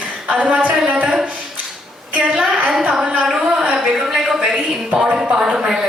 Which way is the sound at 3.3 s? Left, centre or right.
Right.